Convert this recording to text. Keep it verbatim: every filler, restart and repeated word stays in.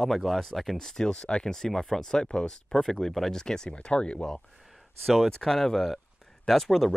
My glass, I can still, I can see my front sight post perfectly, but I just can't see my target well. So it's kind of a, that's where the